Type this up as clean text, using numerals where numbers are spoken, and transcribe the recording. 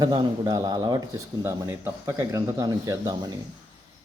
గ్రంథదానం కూడా అలా అలవాటు చేసుకుందామని, తప్పక గ్రంథదానం చేద్దామని.